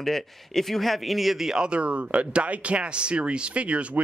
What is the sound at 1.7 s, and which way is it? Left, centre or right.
Speech, right.